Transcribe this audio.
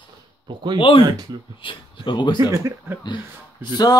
Pourquoi il Oh oui. tacle? Je sais pas pourquoi ça va. Sors.